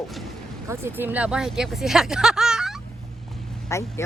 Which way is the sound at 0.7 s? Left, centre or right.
Centre.